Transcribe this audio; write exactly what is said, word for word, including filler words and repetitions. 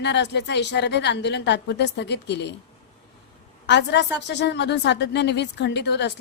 असल्याचा इशारा देत आंदोलन तात्पुरते स्थगित केले. आजरा सबस्टेशनमधून सातत्याने वीज खंडित होत असल्या.